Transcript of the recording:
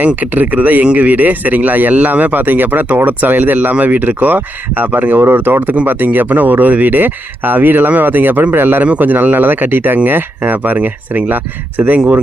கிட்ட இருக்கிறத எங்கள் வீடு, சரிங்களா? எல்லாமே பார்த்தீங்க அப்படின்னா தோட்டத்து சாலையில் எல்லாமே வீடு இருக்கும். பாருங்கள், ஒரு ஒரு தோட்டத்துக்கும் பார்த்தீங்க அப்படின்னா ஒரு ஒரு வீடு. வீடு எல்லாமே பார்த்தீங்க அப்படின்னா இப்போ எல்லாருமே கொஞ்சம் நல்ல நல்லா தான் கட்டிட்டாங்க. பாருங்கள், சரிங்களா? ஸோ இதே எங்கள் ஊர்.